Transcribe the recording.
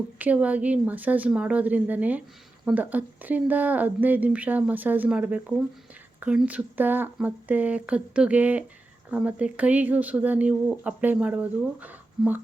ಮುಖ್ಯವಾಗಿ ಮಸಾಜ್ ಮಾಡೋದ್ರಿಂದನೇ ಒಂದು 10ರಿಂದ 15 ನಿಮಿಷ ಮಸಾಜ್ ಮಾಡಬೇಕು. ಕಣ್ಣು ಸುತ್ತ ಮತ್ತು ಕತ್ತಿಗೆ ಮತ್ತು ಕೈಗೂ ಸುಧಾ ನೀವು ಅಪ್ಲೈ ಮಾಡ್ಬೋದು.